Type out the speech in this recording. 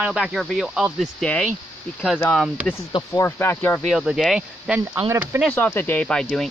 Final backyard video of this day, because this is the fourth backyard video of the day. Then I'm going to finish off the day by doing